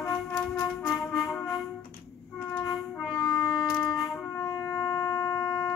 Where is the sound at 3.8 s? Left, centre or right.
Centre.